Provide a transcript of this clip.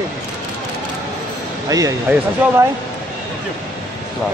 आइए आइए। आइए सर। भाई।